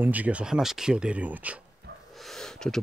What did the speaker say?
움직여서 하나씩 기어 내려오죠. 저쪽.